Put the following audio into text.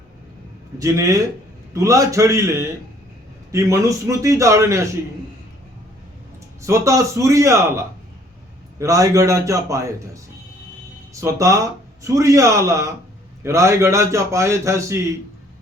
जिने तुला छळिले ती मनुस्मृती जाळण्याशी, स्वतः सूर्य आला रायगडाच्या पायथ्याशी, स्वतः सूर्य आला रायगडाच्या पायथ्याशी.